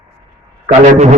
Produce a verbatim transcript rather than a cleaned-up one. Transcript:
Kalihati.